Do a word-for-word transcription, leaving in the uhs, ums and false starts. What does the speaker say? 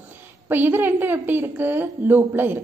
இப்போ இது ரெண்டும் எப்படி இருக்குது? லூப்பில் இருக்குது.